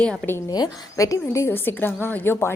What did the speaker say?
அப்படின்னு வெட்டி வந்து யோசிக்கிறாங்க. ஐயோ.